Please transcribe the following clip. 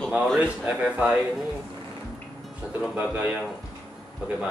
Maurice, FFHI ini satu lembaga yang bagaimana?